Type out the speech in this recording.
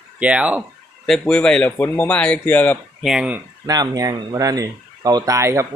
แจ๋ว ใส่ปุ๋ยไว้แล้วฝนบ่มาจักเทื่อครับ แห้ง น้ำแห้ง มาท่านนี่ ข้าวตายครับ